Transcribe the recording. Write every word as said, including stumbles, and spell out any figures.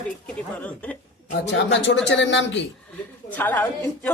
বিক্রি করেছে। আচ্ছা, আপনার ছোট ছেলের নাম কি? ছাড়া।